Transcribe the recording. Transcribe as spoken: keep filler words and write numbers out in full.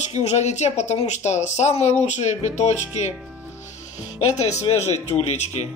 Уже не те, потому что самые лучшие биточки этой свежей тюлечки.